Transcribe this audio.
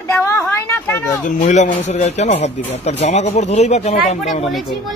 দেওয়া হয় না কেন? একজন মহিলা মানুষের গায়ে কেন হাত দিবে? আর তার জামা কাপড় ধরেই বা কেন টানাটানি করবে?